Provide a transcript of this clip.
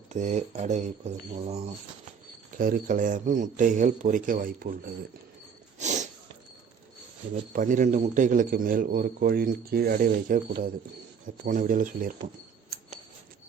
அடை வைப்பதன் மூலம் கரு கலையாமல் முட்டைகள் பொரிக்க வாய்ப்பு உள்ளது. அதுமாதிரி 12 முட்டைகளுக்கு மேல் ஒரு கோழியின் கீழ் அடை வைக்கக்கூடாது. அது போன வீடியோவில் சொல்லியிருப்போம்.